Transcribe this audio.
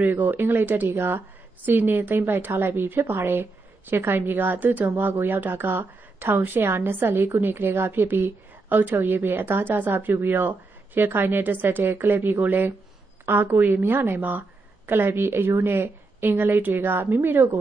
တွေကို အင်္ဂလိပ်တပ်တွေက စီးနင်းသိမ်းပိုက်ထားလိုက်ပြီဖြစ်ပါတယ်။ရခိုင်ပြည်က သူ့ကျွန်ဘဝကိုရောက်တာက 1824ခုနှစ်ကတည်းကဖြစ်ပြီး အုပ်ချုပ်ရေးပင်အသားကျစပြုပြီးတော့ ရခိုင်နဲ့တဆက်တည်း ကလပ်ပြည်ကိုလည်း အားကိုးရမရနိုင်ပါ။ ကလပ်ပြည်အယိုးနဲ့ အင်္ဂလိပ်တွေက မိမိတို့ကို